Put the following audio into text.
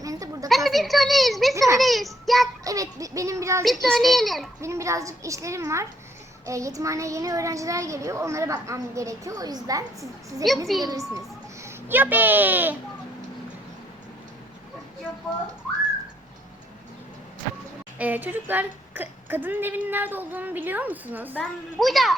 De burada Hadi biz kalsın. söyleyiz, biz Değil mi? söyleyiz. Gel. Evet, benim birazcık Biz söyleyelim. Benim birazcık işlerim var. Yetimhaneye yeni öğrenciler geliyor. Onlara bakmam gerekiyor. O yüzden siz hepiniz Yuppi. gidebilirsiniz. Yuppi! Çocuklar, kadının evinin nerede olduğunu biliyor musunuz? Ben Burada.